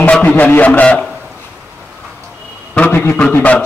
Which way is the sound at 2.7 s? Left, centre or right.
Left.